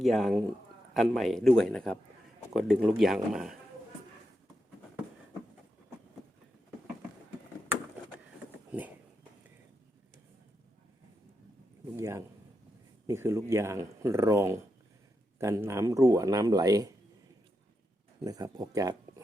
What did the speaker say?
ยางอันใหม่ด้วยนะครับ ก็ดึงลูกยางออกมา นี่ ลูกยาง นี่คือลูกยางรอง กันน้ำรั่วน้ำไหล นะครับ ออกจาก